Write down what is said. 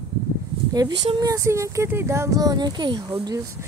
Ja by som mi asi niekedy dal do nejakej Hot Wheels.